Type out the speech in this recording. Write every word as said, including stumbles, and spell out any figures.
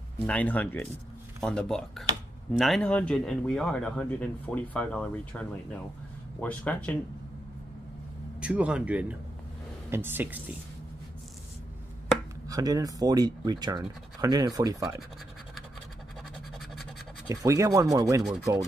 nine hundred on the book. nine hundred, and we are at a hundred forty-five dollar return right now. We're scratching two hundred sixty. hundred forty return, hundred forty-five. If we get one more win, we're golden.